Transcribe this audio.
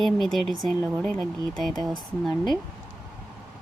Same ఇదే డిజైన్లో కూడా ఇలా గీత అయితే వస్తుందండి.